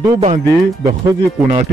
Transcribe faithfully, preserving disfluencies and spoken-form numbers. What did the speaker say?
باندې د ښځې کوناټي.